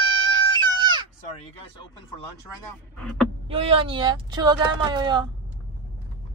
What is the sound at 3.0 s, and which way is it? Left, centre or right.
Speech, centre.